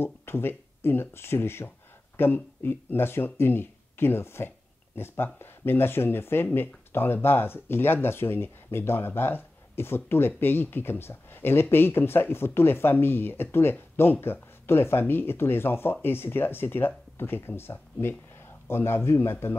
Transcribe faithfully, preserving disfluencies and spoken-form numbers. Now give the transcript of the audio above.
Trouver une solution, comme Nations Unies qui le fait, n'est-ce pas? Mais Nations Unies fait, mais dans la base, il y a des Nations Unies, mais dans la base, il faut tous les pays qui comme ça. Et les pays comme ça, il faut toutes les familles, et tous les, donc, toutes les familles et tous les enfants, et cetera, et cetera, tout est comme ça. Mais on a vu maintenant.